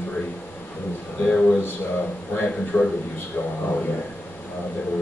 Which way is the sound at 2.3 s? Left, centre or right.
Left.